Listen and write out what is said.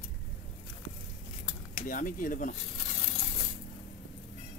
இப்படி அமைக்கி இழுக்கணும்.